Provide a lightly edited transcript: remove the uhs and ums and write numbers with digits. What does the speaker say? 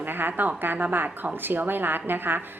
นะคะ ต่อการระบาดของเชื้อไวรัสนะคะ